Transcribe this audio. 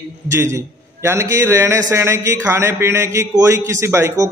जी जी, यानी कि रहने सहने की, खाने पीने की कोई किसी भाई को।